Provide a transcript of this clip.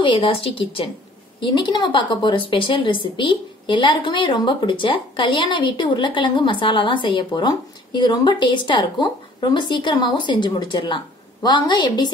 Vedasri kitchen. இன்னைக்கு நம்ம பார்க்க போற ஸ்பெஷல் ரெசிபி எல்லாருக்குமே ரொம்ப பிடிச்ச கல்யாண வீட்டு உருளைக்கிழங்கு மசாலா தான் செய்ய போறோம். இது ரொம்ப டேஸ்டா இருக்கும், ரொம்ப சீக்கிரமாவும் செஞ்சு முடிச்சிடலாம். வாங்க எப்படி